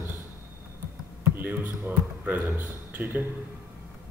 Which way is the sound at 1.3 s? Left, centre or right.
Right.